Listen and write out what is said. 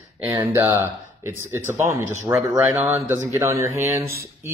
And it's a balm. You just rub it right on, doesn't get on your hands.